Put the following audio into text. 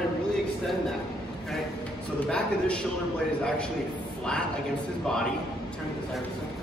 And really extend that, okay? So the back of this shoulder blade is actually flat against his body. Turn to the side.